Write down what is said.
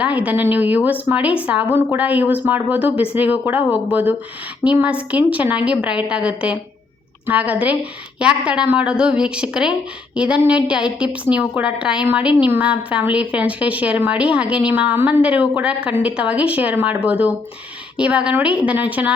ಇದನ್ನು ನೀವು ಯೂಸ್ ಮಾಡಿ, ಸಾಬೂನು ಕೂಡ ಯೂಸ್ ಮಾಡ್ಬೋದು, ಬಿಸಿಲಿಗೂ ಕೂಡ ಹೋಗ್ಬೋದು. ನಿಮ್ಮ ಸ್ಕಿನ್ ಚೆನ್ನಾಗಿ ಬ್ರೈಟ್ ಆಗುತ್ತೆ. ಹಾಗಾದರೆ ಯಾಕೆ ತಡ ಮಾಡೋದು ವೀಕ್ಷಕರೇ? ಇದನ್ನೇ ಟಿಪ್ಸ್ ನೀವು ಕೂಡ ಟ್ರೈ ಮಾಡಿ, ನಿಮ್ಮ ಫ್ಯಾಮಿಲಿ ಫ್ರೆಂಡ್ಸ್ಗೆ ಶೇರ್ ಮಾಡಿ, ಹಾಗೆ ನಿಮ್ಮ ಅಮ್ಮಂದಿರಿಗೂ ಕೂಡ ಖಂಡಿತವಾಗಿ ಶೇರ್ ಮಾಡ್ಬೋದು. ಇವಾಗ ನೋಡಿ, ಇದನ್ನು ಚೆನ್ನಾಗಿ.